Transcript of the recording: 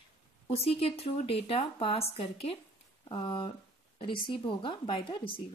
उसी के through data pass करके रिसीव होगा by the receiver.